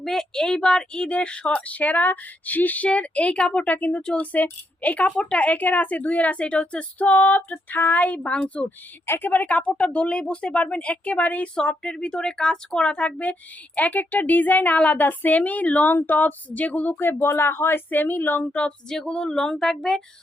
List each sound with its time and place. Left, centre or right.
0.0 s a woman's voice: centre
9.0 s a woman's voice: left
18.9 s speech: centre